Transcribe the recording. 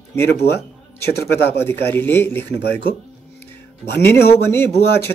मेरो बुवा क्षेत्रप्रताप अधिकारीले लेख्नुभएको। भन्ने नै हो भने बुवा।